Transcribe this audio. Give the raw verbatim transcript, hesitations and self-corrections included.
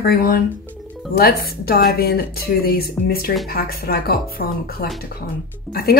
Everyone, let's dive in to these mystery packs that I got from Collect-A-Con. I think